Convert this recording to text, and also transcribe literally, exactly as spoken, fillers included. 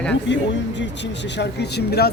Bu bir oyuncu için, işte şarkı için biraz.